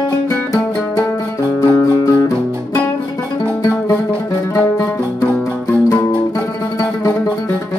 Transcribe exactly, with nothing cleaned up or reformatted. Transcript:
(no speech)